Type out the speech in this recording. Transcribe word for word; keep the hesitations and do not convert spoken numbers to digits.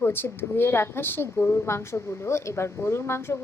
হচ্ছে ধুয়ে রাখা সেই গরুর মাংসগুলো। এবার গরুর মাংস।